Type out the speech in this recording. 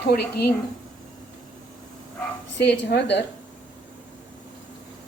થોડીક હિંગ, સેજ હળદર.